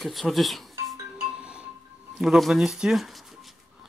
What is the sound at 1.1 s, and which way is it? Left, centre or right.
Music, centre.